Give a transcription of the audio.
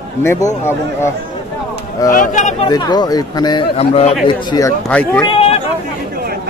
নেব এবং দেখব। এখানে আমরা দেখছি এক ভাইকে।